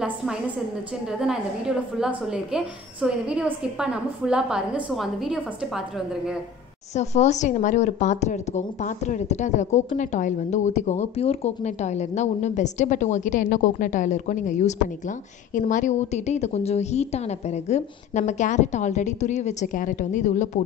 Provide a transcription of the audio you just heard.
Plus minus இருந்துச்சுன்றது நான் இந்த வீடியோவில் ஃபுல்லாக சொல்லியிருக்கேன். ஸோ இந்த வீடியோ ஸ்கிப் பண்ணாமல் ஃபுல்லாக பாருங்கள். ஸோ அந்த வீடியோ ஃபஸ்ட்டு பார்த்துட்டு வந்துருங்க. ஸோ ஃபர்ஸ்ட் இந்த மாதிரி ஒரு பாத்திரம் எடுத்துக்கோங்க. பாத்திரம் எடுத்துகிட்டு அதில் கோகோனட் ஆயில் வந்து ஊற்றிக்கோங்க. Pure coconut oil இருந்தால் இன்னும் பெஸ்ட்டு. பட் உங்கள்கிட்ட என்ன கோகோனட் ஆயில் இருக்கோ நீங்கள் யூஸ் பண்ணிக்கலாம். இந்த மாதிரி ஊற்றிட்டு இதை கொஞ்சம் ஹீட்டான பிறகு நம்ம கேரட் ஆல்ரெடி துருவி வச்ச கேரட் வந்து இது உள்ளே போட்டு.